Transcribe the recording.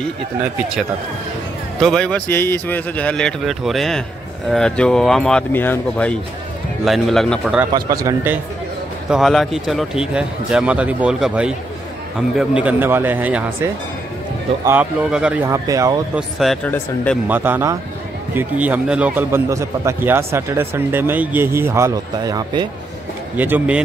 इतने पीछे तक। तो भाई बस यही इस वजह से जो है लेट वेट हो रहे हैं। जो आम आदमी है उनको भाई लाइन में लगना पड़ रहा है 5-5 घंटे। तो हालांकि चलो ठीक है, जय माता दी बोल का भाई हम भी अब निकलने वाले हैं यहाँ से। तो आप लोग अगर यहाँ पे आओ तो सैटरडे संडे मत आना, क्योंकि हमने लोकल बंदों से पता किया सैटरडे संडे में यही हाल होता है यहाँ पे। ये जो मेन।